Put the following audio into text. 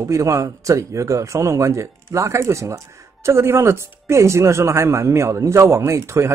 手臂的话，这里有一个双动关节，拉开就行了。这个地方的变形的时候呢，还蛮妙的，你只要往内推，它。